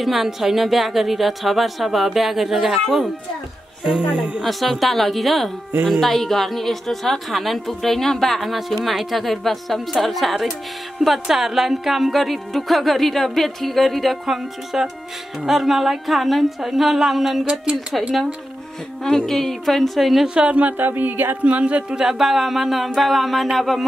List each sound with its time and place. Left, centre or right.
0.0 s a woman's voice: centre
4.4 s a woman's voice: centre
19.0 s a woman's voice: centre
20.5 s music: right
21.5 s speech: right
21.9 s a woman's voice: centre